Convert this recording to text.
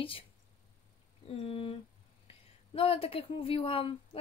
No ale tak jak mówiłam,